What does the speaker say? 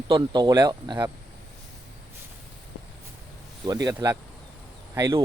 ต้นโตแล้วนะครับ สวนที่กันทะลัก ให้ลูก